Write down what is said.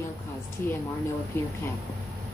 Cause TMR no appear cap.